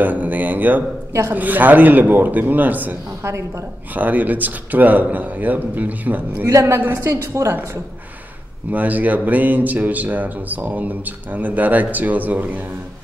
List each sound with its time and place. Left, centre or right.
0.0 s speech: right
3.3 s a woman's voice: right
3.9 s speech: right
6.5 s a woman's voice: right
8.7 s speech: right